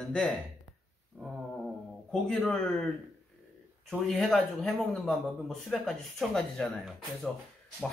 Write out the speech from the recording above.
고기를 조리해가지고 해먹는 방법이 뭐 수백 가지, 수천 가지잖아요. 그래서 뭐.